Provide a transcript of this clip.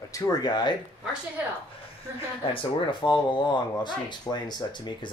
A tour guide. Marcia Hill. And so we're going to follow along while she explains that to me, because